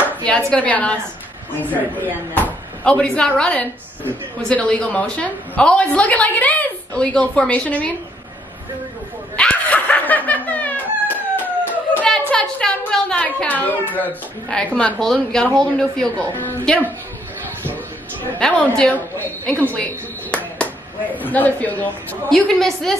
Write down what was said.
Yeah, it's gonna be on us. Please let it be on them. Oh, but he's not running. Was it illegal motion? Oh, it's looking like it is! Illegal formation, I mean. That touchdown will not count. All right, come on, hold him. You gotta hold him to a field goal. Get him. That won't do. Incomplete. Another field goal. You can miss this.